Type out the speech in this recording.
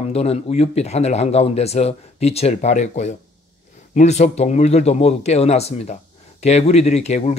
감도는 우윳빛 하늘 한가운데서 빛을 발했고요. 물속 동물들도 모두 깨어났습니다. 개구리들이 개굴.